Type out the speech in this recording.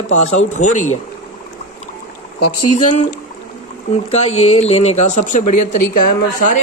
Pass out हो रही है। ऑक्सीजन का ये लेने का सबसे बढ़िया तरीका है। मैं सारे।